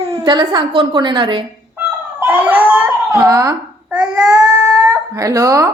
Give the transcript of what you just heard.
त्याला सांग कोण कोण येणार आहे. हा, हॅलो.